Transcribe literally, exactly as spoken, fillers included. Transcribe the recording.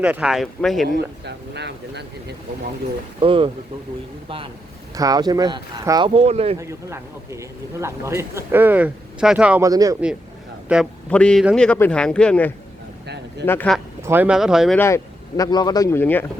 แต่ถ่ายไม่เห็น จากหน้ามันจะนั่นเห็นเห็นผมมองอยู่ เออ ดูดูดูที่บ้าน ขาวใช่ไหม อ่าขาว ขาวโพดเลย ถ้าอยู่ข้างหลังโอเคอยู่ข้างหลังน้อย เออ ใช่ถ้าเอามาตรงเนี้ยนี่ ครับ แต่พอดีทั้งเนี้ยก็เป็นหางเครื่องไง ใช่มันเครื่อง นักคะถอยมาก็ถอยไม่ได้ นักร้องก็ต้องอยู่อย่างเงี้ย